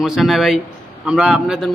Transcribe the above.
সমস্যা নাই ভাই, আমরা আপনাদের।